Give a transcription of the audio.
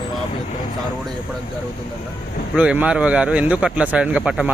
Of చేస్తాం sir కూడా చెప్పడం జరుగుతుందన్న. ఇప్పుడు ఎంఆర్ఓ గారు ఎందుకు అట్లా సడన్గా పట్ట?